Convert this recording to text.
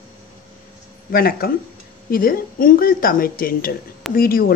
வணக்கம், இது உங்கள் தமிழ் தென்றல். வீடியோ.